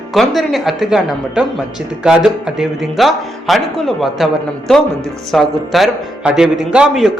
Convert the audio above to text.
కొందరిని అతిగా నమ్మటం మంచిది కాదు. అదేవిధంగా అనుకూల వాతావరణంతో ముందుకు సాగుతారు. అదేవిధంగా మీ యొక్క